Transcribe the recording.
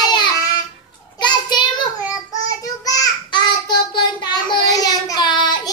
Kasihmu aku pun tak menyangka.